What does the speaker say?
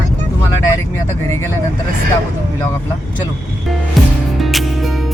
तुम्हाला डायरेक्ट मी आता घरी गेल्यानंतरच दाखवतो व्लॉग आपला. चलो.